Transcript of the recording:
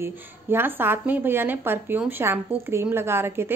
यहाँ साथ में ही भैया ने perfume, shampoo, cream लगा रखे थे।